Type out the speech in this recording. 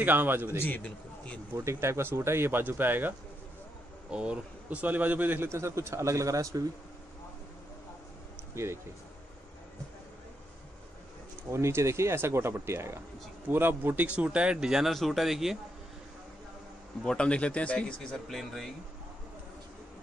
काम है बाजू पे। जी बिल्कुल, ये बुटीक टाइप का सूट है, ये बाजू पे आएगा। और उस वाले बाजू पे देख लेते हैं सर, कुछ अलग लग रहा है इस पे भी। ये देखिए, और नीचे देखिए ऐसा गोटा पट्टी आएगा। पूरा बुटीक सूट है, डिजाइनर सूट है। देखिए बॉटम देख लेते हैं इसकी। इसकी सर प्लेन रहेगी।